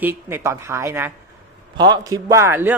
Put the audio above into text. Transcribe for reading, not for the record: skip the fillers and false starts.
ลิกในตอนท้ายนะ เพราะคิดว่าเรื่อง